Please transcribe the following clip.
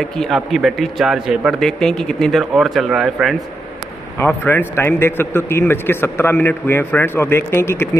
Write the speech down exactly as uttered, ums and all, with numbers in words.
कि आपकी battery charge है, बट देखते हैं कि कितनी देर और चल रहा है फ्रेंड्स। आप फ्रेंड्स टाइम देख सकते हो तीन बज के सत्रह मिनट हुए हैं फ्रेंड्स, और देखते हैं कि कितनी।